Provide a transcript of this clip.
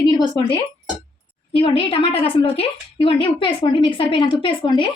నీళ్ళు పోసుకోండి. ఇదిగోండి టమాటా రసంలోకి ఇదిగోండి ఉప్పు వేసుకోండి, మీకు సరిపోయినంత ఉప్పు వేసుకోండి.